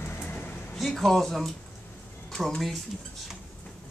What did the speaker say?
He calls them Prometheans.